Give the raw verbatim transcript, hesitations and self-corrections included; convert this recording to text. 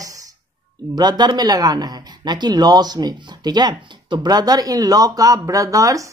S, brother में लगाना है ना कि लॉस में, ठीक है। तो brother in law का ब्रदर्स।